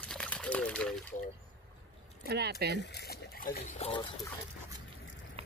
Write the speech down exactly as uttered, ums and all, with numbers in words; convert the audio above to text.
I went very far. What happened? I just tossed it.